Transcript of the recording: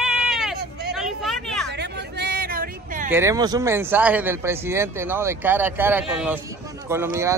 California. Queremos ver ahorita. Queremos un mensaje del presidente, ¿no? De cara a cara con los migrantes.